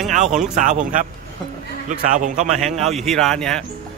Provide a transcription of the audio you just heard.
Hang out ของลูกสาวผมครับ ลูกสาวผมเข้ามา hang out อยู่ที่ร้านเนี่ยฮะ